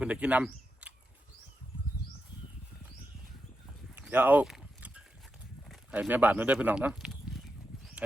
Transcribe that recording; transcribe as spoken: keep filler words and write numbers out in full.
พิ่นได้กินน้ำ เดี๋ยวเอา ให้แม่บาทนั่นได้อพี่น้องเนาะ